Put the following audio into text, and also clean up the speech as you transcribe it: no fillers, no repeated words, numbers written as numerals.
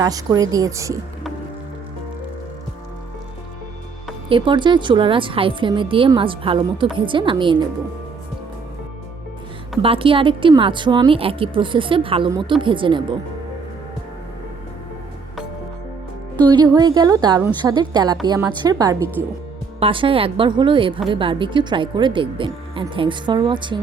Brush করে দিয়েছি। এ পর্যায়ে চুলার আঁচ হাই ফ্লেমে দিয়ে মাছ ভালো মতো ভেজে নামিয়ে নেব। বাকি আরেকটি মাছও আমি একই প্রসেসে ভালো মতো ভেজে নেব। তৈরি হয়ে গেল দারুণ স্বাদের তেলাপিয়া মাছের বারবিকিউ। বাসায় একবার হলেও এভাবে বারবিকিউ ট্রাই করে দেখবেন। And thanks for watching.